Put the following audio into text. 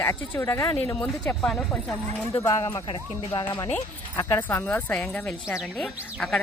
వచ్చి చూడగా నేను ముందు చెప్పాను, కొంచెం ముందు భాగం అక్కడ కింది భాగం అని, అక్కడ స్వామివారు స్వయంగా వెలిచారండి. అక్కడ.